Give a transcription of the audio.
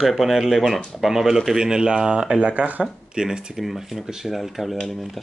Que ponerle, bueno, vamos a ver lo que viene en la caja. Tiene este que me imagino que será el cable de alimentación.